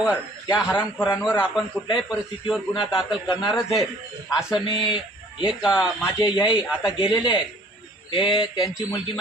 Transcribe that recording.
त्या हरामखोरांवर आपण कुठल्याही परिस्थितीवर गुन्हा दाखल करणारच आहे, असं मी एक माझे याही आता गेलेले आहेत, ते त्यांची मुलगी.